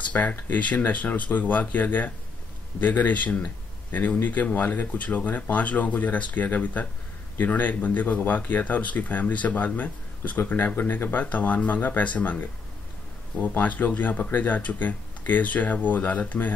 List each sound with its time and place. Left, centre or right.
0.1 s speech: left